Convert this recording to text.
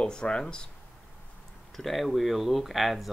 Hello friends, today we will look at the